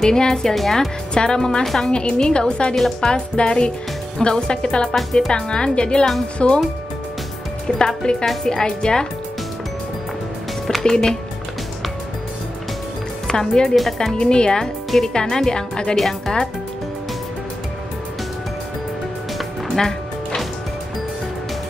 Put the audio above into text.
Ini hasilnya. Cara memasangnya ini nggak usah dilepas dari, nggak usah kita lepas di tangan, jadi langsung kita aplikasi aja seperti ini. Sambil ditekan gini ya, kiri kanan agak diangkat. Nah,